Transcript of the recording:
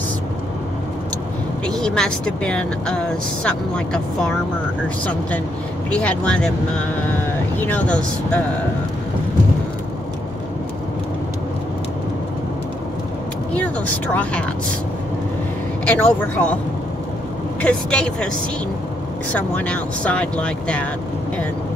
He must have been something like a farmer or something. But he had one of them, you know, those straw hats. An overhaul. Because Dave has seen someone outside like that, and